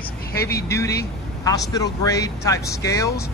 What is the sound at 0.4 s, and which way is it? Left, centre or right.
Speech, left.